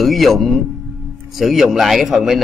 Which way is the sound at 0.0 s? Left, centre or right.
Centre.